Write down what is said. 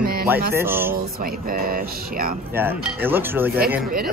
Whitefish. Mussels, whitefish, yeah. Yeah, it looks really good. And